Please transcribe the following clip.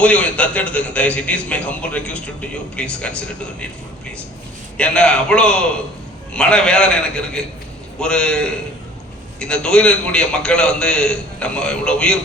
தொகுதி கொஞ்சம் தத்தெடுத்துங்க தயவுசெய்து. It is my humble request to you, please consider to needful, please. ஏன்னா அவ்வளோ மன வேதனை எனக்கு இருக்குது. ஒரு இந்த தொகுதியில் இருக்கக்கூடிய மக்களை வந்து நம்ம இவ்வளோ உயிர்.